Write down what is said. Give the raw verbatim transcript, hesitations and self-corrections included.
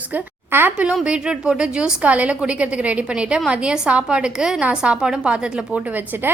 ஆப்பிளும் beetroot போட்டு juice காலையில் குடிக்கிறதுக்கு ரெடி பண்ணிவிட்டேன். மதியம் சாப்பாடுக்கு நான் சாப்பாடும் பாத்திரத்தில் போட்டு வச்சுட்டேன்.